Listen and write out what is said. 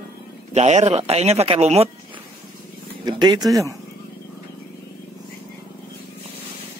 Jair kayaknya pakai lumut. Gede itu ya.